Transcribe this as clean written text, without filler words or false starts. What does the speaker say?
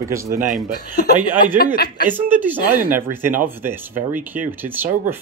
Because of the name, but I do. Isn't the design and everything of this very cute? It's so